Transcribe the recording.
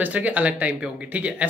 Semester के अलग time पे होंगे, ठीक है।